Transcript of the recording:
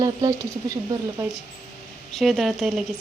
प्लास्टिकच्या पिशवीत भरलं पाहिजे, शेदळत आहे लगेच.